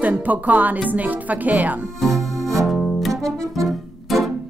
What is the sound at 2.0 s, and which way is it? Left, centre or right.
Music, centre.